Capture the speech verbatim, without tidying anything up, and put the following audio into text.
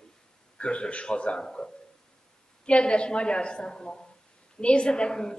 Közös hazánkat. Kedves magyar szakma, nézzetek minket!